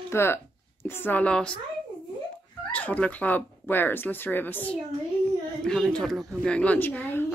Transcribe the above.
But this is our last toddler club where it's the three of us having toddler club and going lunch.